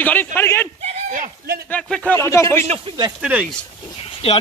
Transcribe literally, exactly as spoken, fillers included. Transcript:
You got him, and again! Yeah, let it, Yeah, quick, off we go, there's going to be nothing left of these. Yeah.